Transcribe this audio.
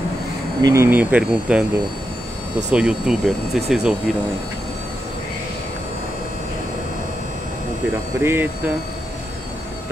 Menininho perguntando se eu sou youtuber, não sei se vocês ouviram aí. Ponteira preta.